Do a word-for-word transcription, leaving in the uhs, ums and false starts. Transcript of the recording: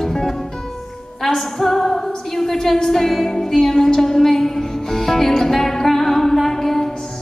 I suppose you could just leave the image of me in the background, I guess.